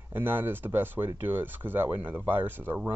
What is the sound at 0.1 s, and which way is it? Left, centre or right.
Speech, right.